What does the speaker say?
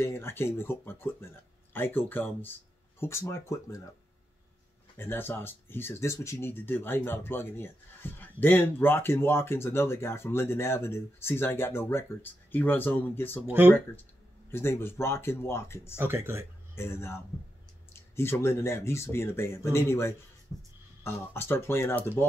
I can't even hook my equipment up. Iko comes, hooks my equipment up. And that's how he says, this is what you need to do. I ain't know how to plug it in. Then Rockin' Watkins, another guy from Linden Avenue, sees I ain't got no records. He runs home and gets some more records. His name was Rockin' Watkins. Okay, go ahead. And he's from Linden Avenue. He used to be in a band. But anyway, I start playing out the bar.